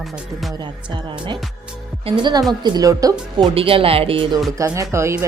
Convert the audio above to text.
പറ്റുന്ന ഒരു അച്ചാറാണ്. എന്നിട്ട് നമുക്കിതിലോട്ട് പൊടികൾ ആഡ് ചെയ്ത് കൊടുക്കാം കേട്ടോ. ഈ